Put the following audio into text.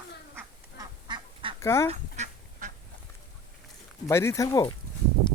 কা বাইরেই থাকবো।